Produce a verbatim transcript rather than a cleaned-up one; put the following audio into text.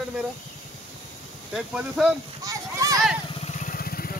మీరు take position.